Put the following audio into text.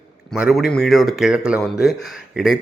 மறுபடியும் ஈரோடு கிழக்கில் வந்து.